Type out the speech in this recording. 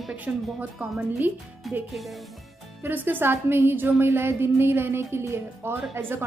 Infection बहुत commonly देखे गए हैं। फिर उसके साथ में ही जो महिलाएं दिन नहीं रहने के लिए और एज अ